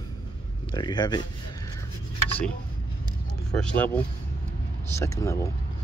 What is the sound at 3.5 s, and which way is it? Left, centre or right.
Speech, centre.